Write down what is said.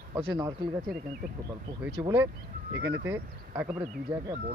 অথচ নারকেল গাছের এখানেতে প্রকল্প হয়েছে বলে এখানেতে একেবারে দু জায়গায় বড়।